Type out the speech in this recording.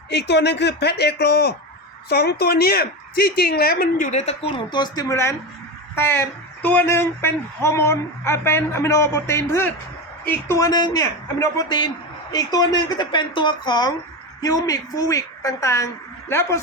อีกตัวหนึ่งคือเพชรเอโกรสองตัวเนี้ยที่จริงแล้วมันอยู่ในตระกูลของตัว stimulant แต่ตัวหนึ่งเป็นฮอร์โมนเป็นอะมิโนโปรตีนพืช อีกตัวหนึ่งเนี่ยอะมิโนโปรตีน อีกตัวหนึ่งก็จะเป็นตัวของ humic fulvic ต่างๆ แล้วผ